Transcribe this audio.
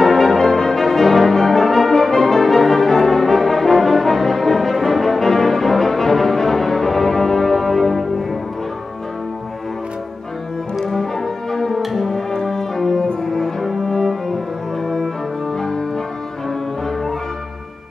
(no speech)